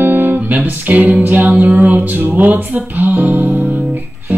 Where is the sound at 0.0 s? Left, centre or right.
Right.